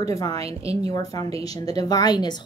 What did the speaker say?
Divine, in your foundation. The divine is